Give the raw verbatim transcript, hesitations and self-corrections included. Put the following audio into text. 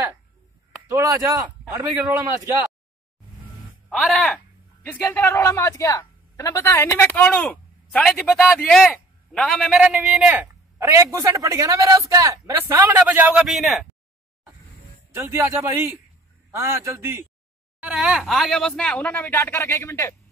थोड़ा जा, अरे के रोला माच गया। अरे किसके तेरा रोला माच गया? तने बताया नहीं मैं कौन हूँ? साले थी बता दिए, नाम है मेरा नवीन है। अरे एक गुसंड पड़ गया ना मेरा, उसका मेरे सामने बजाऊंगा बीन। जल्दी आजा भाई। हाँ जल्दी। अरे आ गया बस मैं, उन्होंने भी डांट कर रखा एक मिनट।